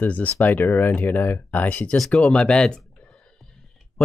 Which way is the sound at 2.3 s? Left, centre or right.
Centre.